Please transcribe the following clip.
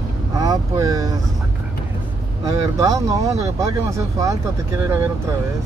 Ah, pues. La verdad no, lo que pasa es que me hace falta, te quiero ir a ver otra vez.